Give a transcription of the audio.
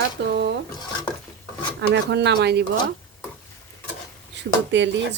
তো আমি এখন নামাই নিব, শুধু তেলই।